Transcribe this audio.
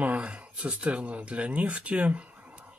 Цистерна для нефти.